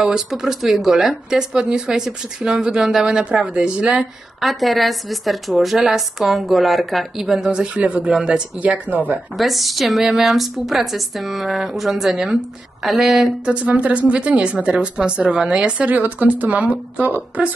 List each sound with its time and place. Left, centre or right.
0.0 s speech: centre
4.4 s a woman's voice: centre; by 9.0 s right
9.4 s a woman's voice: centre
13.5 s speech: centre